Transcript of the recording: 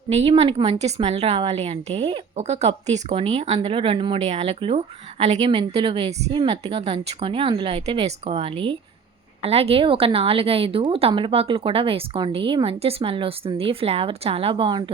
నెయ్యి మనకి మంచి స్మెల్ రావాలి అంటే ఒక కప్ తీసుకొని అందులో 2-3 యాలకులు అలాగే మెంతులు వేసి మెత్తగా దంచుకొని అందులో అయితే వేసుకోవాలి. అలాగే ఒక 4-5 తమలపాకులు కూడా వేసుకోండి. మంచి స్మెల్ వస్తుంది, ఫ్లేవర్ చాలా బాగుంటుంది.